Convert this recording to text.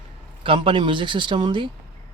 Company music system ఉంది.